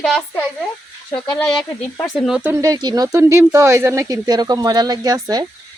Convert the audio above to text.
আজকে এই যে সকালে একটা ডিম পারছে, নতুন কি নতুন ডিম তো, এই জন্য কিন্তু এরকম ময়লা লাগিয়ে আছে।